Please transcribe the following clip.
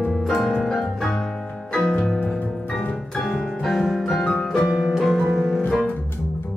(no speech)